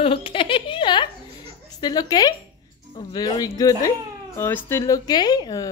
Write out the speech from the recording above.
Okay, huh? Still okay? Oh, very good, eh? Oh, still okay?